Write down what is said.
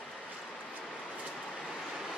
(no speech)